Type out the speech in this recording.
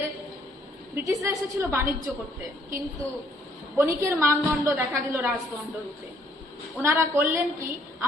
ব্রিটিশরা এসেছিল বাণিজ্য করতে, কিন্তু বণিকের মানদণ্ড দেখা দিল রাজদণ্ড রূপে। ওনারা করলেন কি,